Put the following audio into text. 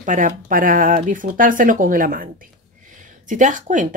Para disfrutárselo con el amante. Si te das cuenta,